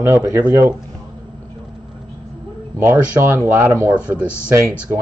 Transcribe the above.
Know, but here we go. Marshon Lattimore for the Saints going